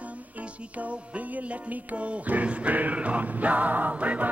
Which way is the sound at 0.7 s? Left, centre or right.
Right.